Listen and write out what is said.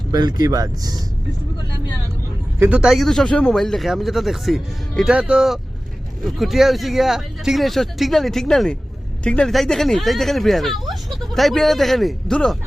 বেলকি বাজ। কিন্তু তাই কিন্তু সবসময় মোবাইল দেখে, আমি যেটা দেখছি। এটা তো কুটিয়া হয়েছে গিয়া, ঠিক নেই, ঠিক না নি, ঠিক না নি, ঠিক না নি, তাই দেখেনি, তাই দেখেনি প্রিয়ারে, তাই প্রিয়ারে দেখেনি দূর।